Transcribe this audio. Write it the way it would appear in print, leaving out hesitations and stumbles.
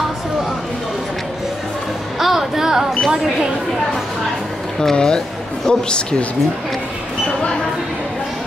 Also, oh, the water painting. All right. Oops, excuse me.